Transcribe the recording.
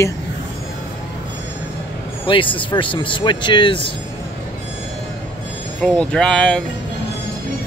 Places for some switches, full drive.